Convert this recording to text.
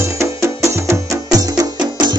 (no speech)